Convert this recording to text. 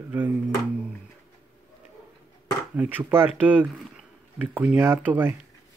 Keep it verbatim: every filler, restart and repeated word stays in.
Chupar tu bicuñato bai.